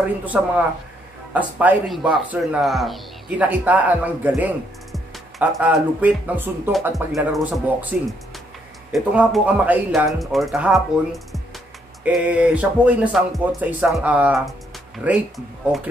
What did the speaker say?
Rin to sa mga aspiring boxer na kinakitaan ng galing at lupit ng suntok at paglalaro sa boxing. Ito nga po kamakailan or kahapon, eh, siya po ay nasangkot sa isang rape o